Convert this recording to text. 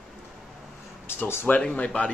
I'm still sweating. My body.